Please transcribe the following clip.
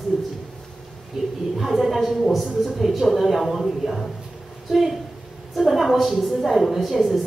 自己，他也在担心我是不是可以救得了我女儿，所以这个让我省思在我的现实。